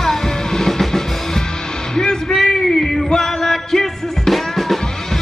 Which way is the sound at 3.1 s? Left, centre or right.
Centre.